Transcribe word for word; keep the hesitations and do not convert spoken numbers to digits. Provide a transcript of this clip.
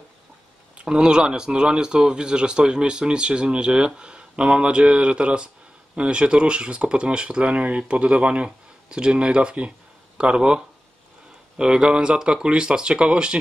No nurzaniec, nurzaniec to widzę, że stoi w miejscu, nic się z nim nie dzieje. No mam nadzieję, że teraz się to ruszy wszystko po tym oświetleniu i po dodawaniu codziennej dawki karbo. Gałęzatka kulista, z ciekawości.